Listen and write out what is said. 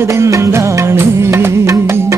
എന്താണ്?